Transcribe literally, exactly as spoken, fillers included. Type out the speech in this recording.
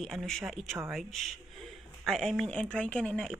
Ano siya, i-charge. I, I mean, I'm trying kanina.